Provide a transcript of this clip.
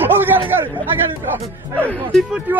Oh, I got it, I got it, I got it. He put you